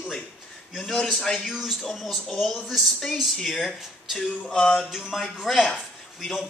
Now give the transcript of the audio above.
You'll notice I used almost all of the space here to do my graph. We don't